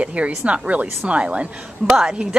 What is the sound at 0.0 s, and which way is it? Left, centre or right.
A woman's voice, right.